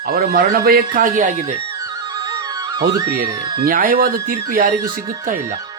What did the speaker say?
ಅವರ ಮರಣ ಭಯಕ್ಕಾಗಿ ಆಗಿದೆ. ಹೌದು ಪ್ರಿಯರೇ, ನ್ಯಾಯವಾದ ತೀರ್ಪು ಯಾರಿಗೂ ಸಿಗುತ್ತಾ ಇಲ್ಲ.